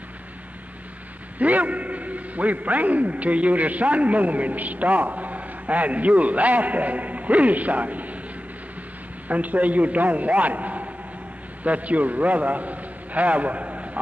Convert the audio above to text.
If we bring to you the sun, moon, and star, and you laugh at it, criticize it, and say you don't want it, that you'd rather have a